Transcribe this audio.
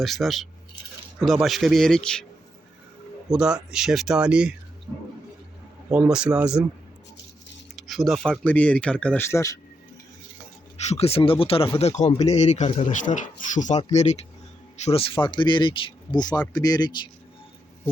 Arkadaşlar. Bu da başka bir erik. Bu da şeftali olması lazım. Şu da farklı bir erik arkadaşlar. Şu kısımda bu tarafı da komple erik arkadaşlar. Şu farklı erik. Şurası farklı bir erik. Bu farklı bir erik. Bu